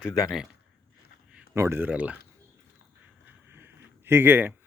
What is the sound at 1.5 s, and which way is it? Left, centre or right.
Speech, right.